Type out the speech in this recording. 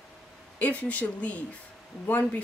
If you should leave one